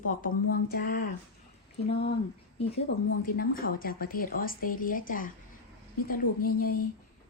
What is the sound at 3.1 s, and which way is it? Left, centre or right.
A woman's voice, left.